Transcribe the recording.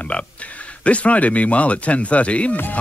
This Friday, meanwhile, at 10:30.